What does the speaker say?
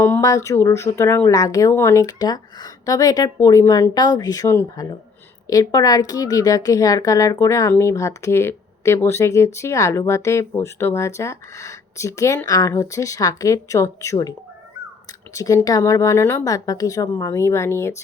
লম্বা চুল, সুতরাং লাগেও অনেকটা, তবে এটার পরিমাণটাও ভীষণ ভালো। এরপর আর কি দিদাকে হেয়ার কালার করে আমি ভাত খেতে বসে গেছি। আলু ভাতে পোস্ত ভাজা, চিকেন আর হচ্ছে শাকের চচ্চড়ি। চিকেনটা আমার বানানো, বাদ বাকি সব মামি বানিয়েছে।